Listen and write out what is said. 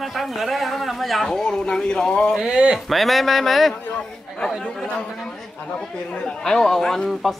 ꞋMá, ꞌmá, ꞌmá, ꞌmá. Ải au ăn páo.